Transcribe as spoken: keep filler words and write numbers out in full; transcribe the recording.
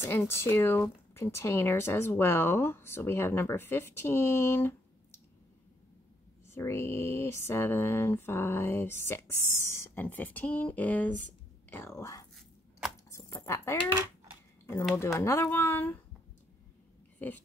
Into containers as well. So we have number fifteen, three, seven, five, six, and fifteen is L. So we'll put that there, and then we'll do another one.